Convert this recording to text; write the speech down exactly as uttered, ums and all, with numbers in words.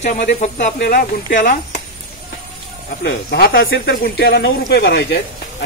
त्याच्यामध्ये फक्त आपल्याला गुंठ्याला, आपलं भात असेल तर गुंठ्याला नऊ रुपये भरायचे आहेत.